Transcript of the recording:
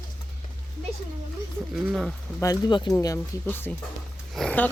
না, বাড়ি দিবা কিনগে, আমি কি করছি?